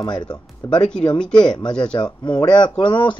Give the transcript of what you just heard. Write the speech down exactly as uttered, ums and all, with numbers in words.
えると。バルキリーを見て、マジアチャを。もう俺はこの